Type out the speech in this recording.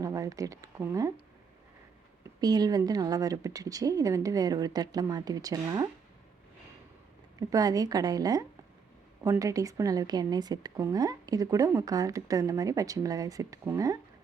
நல்லா வறுத்து எடுத்துக்கோங்க. பீல் வந்து நல்லா வறுபட்டுடுச்சு. இதை வந்து வேறு ஒரு தட்டில் மாற்றி வச்சிடலாம். இப்போ அதே கடாயில் 1.5 டீஸ்பூன் அளவுக்கு எண்ணெய் சேர்த்துக்கோங்க. இது கூட உங்கள் காரத்துக்கு தகுந்த மாதிரி பச்சை மிளகாய் சேர்த்துக்கோங்க.